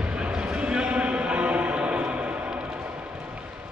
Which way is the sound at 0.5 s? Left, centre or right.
Right.